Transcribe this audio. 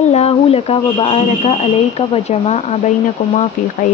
अल्लाहु लका व बारका अलैका व जमा बैनकुमा फ़ी खैर।